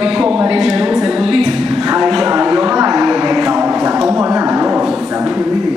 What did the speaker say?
Ko reže ruce, boli. A i ova je neka ovdje, ovo ona rožica, vidi, vidi.